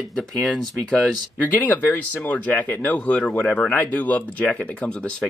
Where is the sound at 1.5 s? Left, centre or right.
Left.